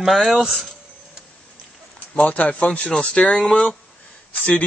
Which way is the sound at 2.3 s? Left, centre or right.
Left.